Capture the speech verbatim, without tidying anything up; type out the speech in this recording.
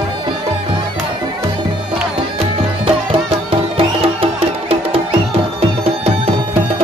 (no speech)